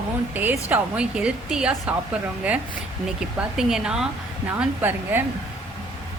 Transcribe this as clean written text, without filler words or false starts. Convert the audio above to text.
டேஸ்ட்டாகவும் ஹெல்த்தியாக சாப்பிட்றோங்க. இன்றைக்கி பார்த்தீங்கன்னா நான் பாருங்கள்.